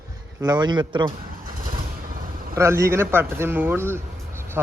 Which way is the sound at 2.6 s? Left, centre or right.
Centre.